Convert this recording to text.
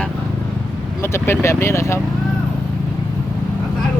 มันจะเป็นแบบนี้แหละครับ